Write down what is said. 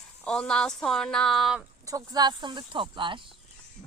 Ondan sonra çok güzel fındık toplar.